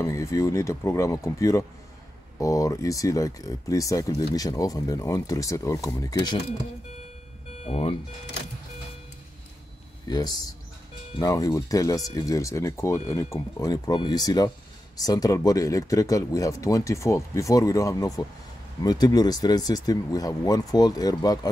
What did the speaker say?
If you need to program a computer or you see like, please cycle the ignition off and then on to reset all communication. On. Yes. Now he will tell us if there is any code, any problem. You see that? Central body electrical, we have 20 fault. Before we don't have no fault. Multiple restraint system, we have one fault, airbag.